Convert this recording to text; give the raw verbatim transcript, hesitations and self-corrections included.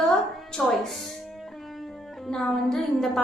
Choice. நான் வந்து இந்த.